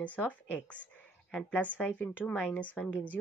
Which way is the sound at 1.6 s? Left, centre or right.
Left.